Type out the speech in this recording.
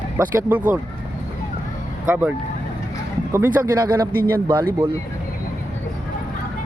Basketball court. Covered. Kung minsan ginaganap din yan volleyball.